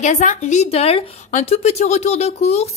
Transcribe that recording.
Magasin Lidl, un tout petit retour de course.